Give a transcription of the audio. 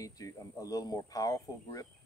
To a little more powerful grip.